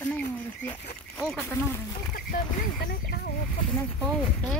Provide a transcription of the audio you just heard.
នេះមកទៀតអូគាត់ទៅនោះ ទៅហ្នឹងទៅនេះក្តៅ ទៅនេះពោទេ។